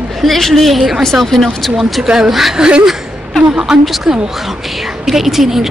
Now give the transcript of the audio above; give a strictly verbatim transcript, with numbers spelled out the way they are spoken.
Literally hate myself enough to want to go home. I'm just gonna walk along here. You get your teenage